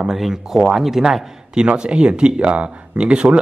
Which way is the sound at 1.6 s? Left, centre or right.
Right.